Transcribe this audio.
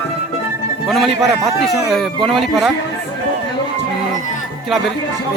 বনমালীপাড়া ক্লাবের।